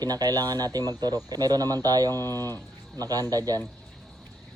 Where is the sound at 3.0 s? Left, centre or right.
Right.